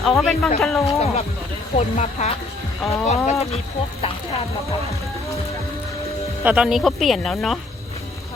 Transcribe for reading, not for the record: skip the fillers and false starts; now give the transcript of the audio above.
อ๋อ เป็นบังกะโล สำหรับคนมาพัก อ๋อ เมื่อก่อนก็จะมีพวกต่างชาติมาพัก แต่ตอนนี้เขาเปลี่ยนแล้วเนาะ